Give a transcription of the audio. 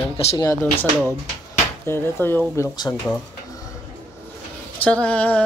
Kasi nga doon sa loob. Then ito yung binuksan ko. Tara!